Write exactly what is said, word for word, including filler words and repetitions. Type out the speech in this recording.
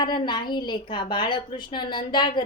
नाही लेखा. बाळकृष्ण नंदा.